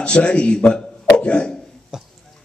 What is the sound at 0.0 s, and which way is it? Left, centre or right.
A man's voice, left.